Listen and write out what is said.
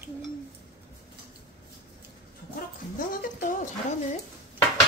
젓가락 금방 하겠다. 잘하네.